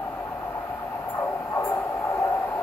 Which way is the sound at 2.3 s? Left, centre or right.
Left.